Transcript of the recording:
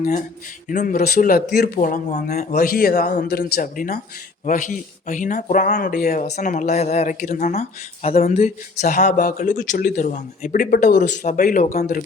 இன்னும் ரசூல்லா தீர்ப்பு வழங்குவாங்க. வஹி ஏதாவது வந்துருந்துச்சு அப்படின்னா, வஹினா குர்ஆனுடைய வசனம் அல்லாஹ் ஏதாவது இறக்கியிருந்தான்னா அதை வந்து சஹாபாக்களுக்கு சொல்லி தருவாங்க. இப்படிப்பட்ட ஒரு சபையில் உட்காந்துருக்கு.